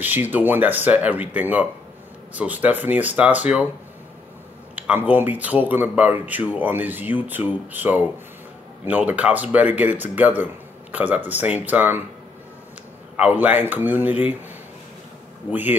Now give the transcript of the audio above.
She's the one that set everything up. So Stephanie Astacio, I'm going to be talking about you on this YouTube. So, you know, the cops better get it together. Because at the same time, our Latin community, we here.